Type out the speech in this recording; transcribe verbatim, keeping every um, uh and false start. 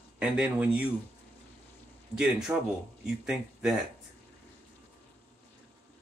And then when you get in trouble, you think that.